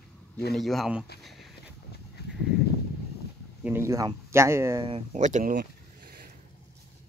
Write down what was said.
Dưa này dưa hồng. Dưa này dưa hồng trái quá chừng luôn.